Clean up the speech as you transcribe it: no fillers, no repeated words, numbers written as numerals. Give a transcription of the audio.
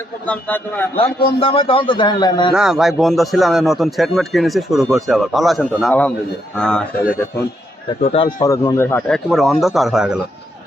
কম দামে তখন তো দেখেন না। না ভাই, বন্ধ ছিলাম, নতুন সেটমেট কিনেছি, শুরু করছি আবার। ভালো আছেন তো না? আলহামদুলিল্লাহ। আচ্ছা, এই যে দেখুন, টোটাল সরোজগঞ্জের হাট একেবারে অন্ধকার হয়ে গেল।